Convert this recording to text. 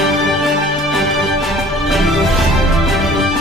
(no speech)